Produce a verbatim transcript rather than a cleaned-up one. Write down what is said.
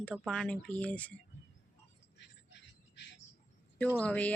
તો પાણી પીએ છે. જો હવે.